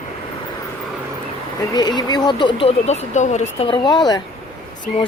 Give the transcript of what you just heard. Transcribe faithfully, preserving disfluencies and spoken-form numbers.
Його до- до- досить довго реставрували. Може.